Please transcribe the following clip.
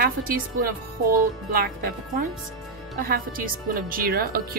Half a teaspoon of whole black peppercorns, a half a teaspoon of jeera or